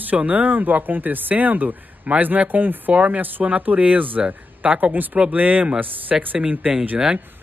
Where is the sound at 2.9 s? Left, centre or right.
Right.